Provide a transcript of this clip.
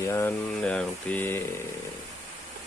Yang di.